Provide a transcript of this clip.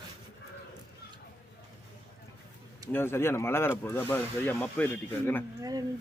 இங்கே சரியான மழை வர போகுது. அப்போ சரியா மப்பை இருட்டிக்கிறது என்ன?